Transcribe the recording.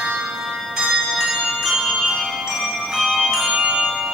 (no speech)